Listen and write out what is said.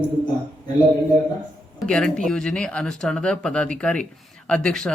ಎಲ್ಲ ಗಣ್ಯರನ್ನ. ಗ್ಯಾರಂಟಿ ಯೋಜನೆ ಅನುಷ್ಠಾನದ ಪದಾಧಿಕಾರಿ ಅಧ್ಯಕ್ಷ.